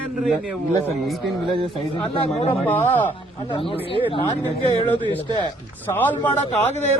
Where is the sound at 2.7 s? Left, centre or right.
Centre.